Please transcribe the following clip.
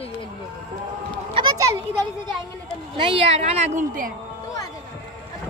अबे चल इधर ही से जाएंगे, नहीं तो नहीं यार आना घूमते हैं। तू आ जाना।